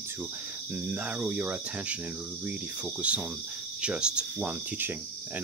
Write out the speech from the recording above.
To narrow your attention and really focus on just one teaching. And